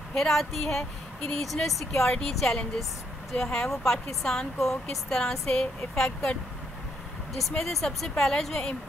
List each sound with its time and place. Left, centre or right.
0.1 s a woman's voice: centre
7.5 s a woman's voice: centre